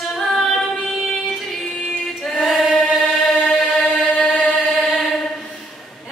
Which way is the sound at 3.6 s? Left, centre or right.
Centre.